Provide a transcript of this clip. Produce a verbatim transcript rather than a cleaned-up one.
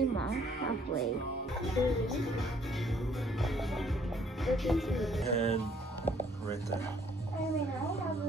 Halfway. And right there. I mean, I have.